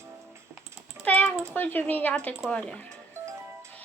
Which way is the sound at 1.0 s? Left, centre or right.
Centre.